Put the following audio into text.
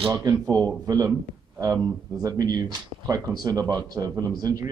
Jacques in for Willem. Does that mean you're quite concerned about Willem's injury?